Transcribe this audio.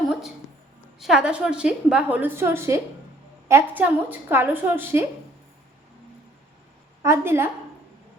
চামচ সাদা সর্ষে বা হলুদ সর্ষে, 1 চামচ কালো সর্ষে, আর দিলাম।